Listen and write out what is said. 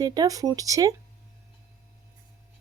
এটা ফুটছে।